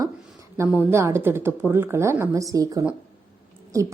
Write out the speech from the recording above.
நம்ம வந்து அடுத்தடுத்த பொருட்களை நம்ம சேர்க்கணும். இப்போ.